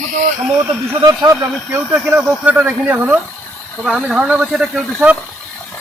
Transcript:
সম্ভবত বিষধর সাপ। আমি কেউটা কিনা গোখরাটা দেখিনি এখনো, তবে আমি ধারণা করছি এটা কেউটে সাপ।